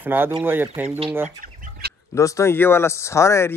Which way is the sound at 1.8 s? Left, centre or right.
Right.